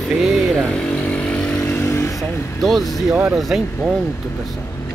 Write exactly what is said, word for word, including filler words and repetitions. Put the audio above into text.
Feira. São doze horas em ponto, pessoal.